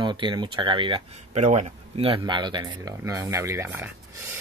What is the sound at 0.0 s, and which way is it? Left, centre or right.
Speech, centre.